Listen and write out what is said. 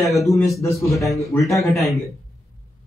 जाएगा, 2 में से 10 को घटाएंगे, उल्टा घटाएंगे।